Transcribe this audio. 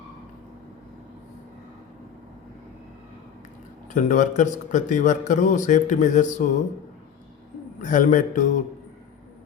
చూడండి, వర్కర్స్ ప్రతి worker safety measures, helmet.